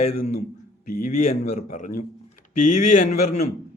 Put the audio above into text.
യതെന്നും PV Anwar പറഞ്ഞു. PV അൻവറിനും.